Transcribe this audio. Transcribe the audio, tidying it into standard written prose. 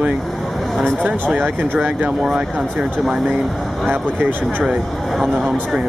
Unintentionally, I can drag down more icons here into my main application tray on the home screen.